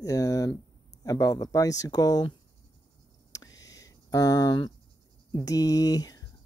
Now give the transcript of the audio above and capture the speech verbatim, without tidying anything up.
Uh, about the bicycle. Um, the